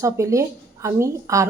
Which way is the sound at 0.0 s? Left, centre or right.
Centre.